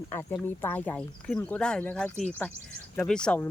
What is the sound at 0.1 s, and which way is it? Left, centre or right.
Speech, centre.